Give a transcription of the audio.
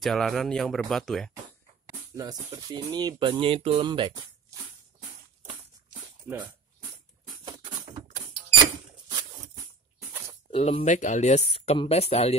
Jalanan yang berbatu ya. Nah, seperti ini bannya itu lembek. Nah, lembek alias kempes alias.